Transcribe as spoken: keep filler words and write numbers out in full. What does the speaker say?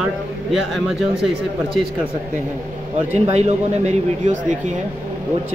या अमेज़न से इसे परचेज कर सकते हैं। और जिन भाई लोगों ने मेरी वीडियोस देखी हैं वो।